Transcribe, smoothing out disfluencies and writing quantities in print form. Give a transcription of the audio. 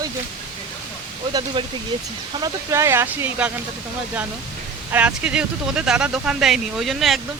ওই যে ওই দাদুর বাড়িতে গিয়েছি। আমরা তো প্রায় আসি এই বাগানটাতে, তোমরা জানো। আর আজকে যেহেতু তোমাদের দাদা দোকান দেয়নি, ওই জন্য একদম।